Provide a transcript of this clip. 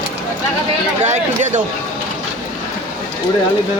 একটু দিয়ে দাও। ওরে।